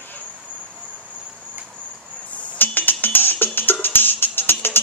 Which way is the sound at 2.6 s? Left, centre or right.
Left.